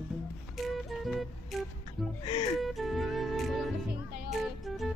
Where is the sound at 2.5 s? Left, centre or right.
Centre.